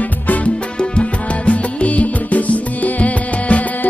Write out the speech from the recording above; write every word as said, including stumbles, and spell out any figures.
Maxaad ii murjisee?